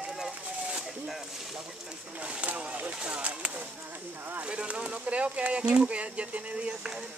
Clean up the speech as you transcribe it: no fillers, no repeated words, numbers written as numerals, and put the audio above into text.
Pero no creo que haya aquí porque ya tiene días.